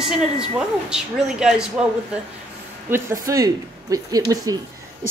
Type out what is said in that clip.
In it as well, which really goes well with the food, with the.